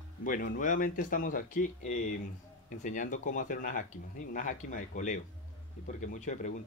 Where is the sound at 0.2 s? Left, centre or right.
Left.